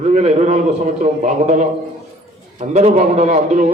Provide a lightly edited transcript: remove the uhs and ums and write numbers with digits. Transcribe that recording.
2024 సంవత్సరం బాగుండాలా, అందరూ బాగుండాలా, అందులో.